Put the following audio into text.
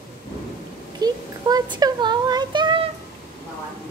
কি করছো বাবাটা?